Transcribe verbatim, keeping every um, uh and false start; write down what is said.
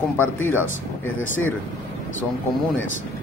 Compartidas, es decir, son comunes.